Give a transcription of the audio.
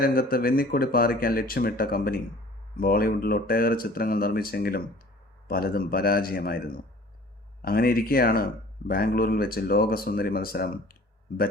രംഗത്ത് വെന്നിക്കൊടി പാറിക്കാൻ ലക്ഷ്യമിട്ട കമ്പനി ബോളിവുഡിൽ ഒട്ടേറെ ചിത്രങ്ങൾ നിർമ്മിച്ചെങ്കിലും പലതും പരാജയമായിരുന്നു. അങ്ങനെയിരിക്കെയാണ് ബാംഗ്ലൂരിൽ വെച്ച് ലോകസുന്ദരി മത്സരം.